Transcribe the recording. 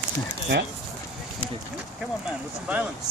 Yeah? Okay. Come on, man, with some violence.